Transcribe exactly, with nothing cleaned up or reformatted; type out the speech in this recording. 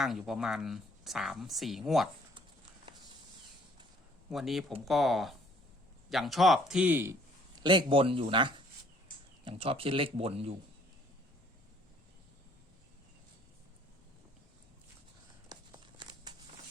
างอยู่ประมาณสามสี่งวด งวดนี้ผมก็ ยังชอบที่เลขบนอยู่นะ ยังชอบที่เลขบนอยู่